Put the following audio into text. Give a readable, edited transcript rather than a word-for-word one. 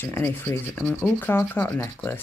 Any freezer. Oh, car necklace.